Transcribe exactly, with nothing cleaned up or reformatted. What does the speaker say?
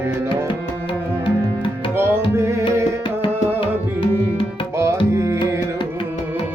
নয়, কবে আমি বাহির।